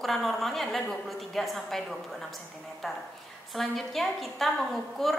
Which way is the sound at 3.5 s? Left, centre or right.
Centre.